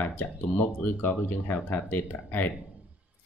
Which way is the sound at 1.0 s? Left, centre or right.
Left.